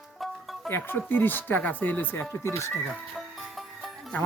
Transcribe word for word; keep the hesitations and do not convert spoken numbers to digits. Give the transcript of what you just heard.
একশো তিরিশ টাকা সেল হয়েছে, একশো তিরিশ টাকা।